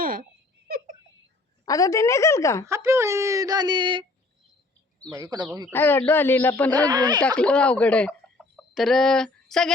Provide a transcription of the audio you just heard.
आता ते निघेल का? Happy Holi Dolly. बाई, इकडं बघ, इकडं. अगं, डॉलीला पण रंगवून टाकलं, अवघड आहे. तर सगळ्या.